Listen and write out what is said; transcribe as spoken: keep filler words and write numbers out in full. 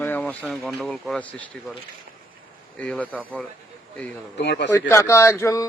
আমার সঙ্গে গন্ডগোল করার সৃষ্টি করে। এই হলো, তারপর এই হলো। ওই তোমার পাশে কে টাকা একজন।